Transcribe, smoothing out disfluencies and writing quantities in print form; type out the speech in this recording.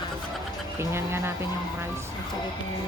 Tingnan nga natin yung price.